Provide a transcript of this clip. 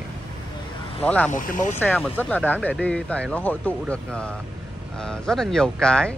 Nó là một cái mẫu xe mà rất là đáng để đi, tại nó hội tụ được rất là nhiều cái.